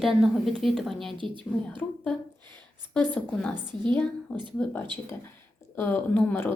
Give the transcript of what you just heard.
Денного відвідування дітьми групи. Список у нас є, ось ви бачите, номер.